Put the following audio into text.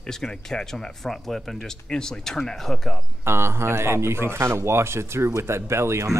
It's going to catch on that front lip and just instantly turn that hook up. And you can kind of wash it through with that belly on